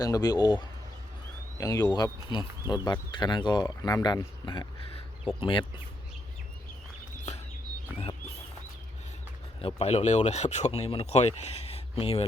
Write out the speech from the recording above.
รื่อง WO ยังอยู่ครับนู่นรถบัสคันนั้นก็น้ำดันนะฮะ6 เมตร นะครับ เดี๋ยวไปเร็วๆเลยครับ ช่วงนี้มันค่อย มีเว